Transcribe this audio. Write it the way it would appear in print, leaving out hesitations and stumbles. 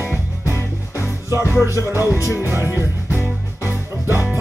This is our version of an old tune right here from Doc.